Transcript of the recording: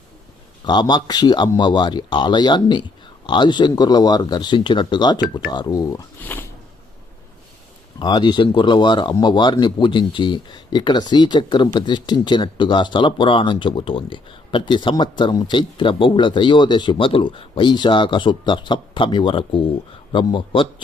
కామాక్షి అమ్మవారి ఆలయాన్ని ఆదిశంకరుల వారు దర్శించినట్టుగా చెబుతారు. ఆదిశంకరుల వారు అమ్మవారిని పూజించి ఇక్కడ శ్రీచక్రం ప్రతిష్ఠించినట్టుగా స్థల పురాణం చెబుతోంది. ప్రతి సంవత్సరం చైత్ర బహుళ త్రయోదశి మొదలు వైశాఖ శుద్ధ సప్తమి వరకు బ్రహ్మోత్సవం.